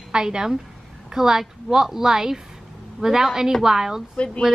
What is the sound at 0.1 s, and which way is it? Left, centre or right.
A woman's voice, centre.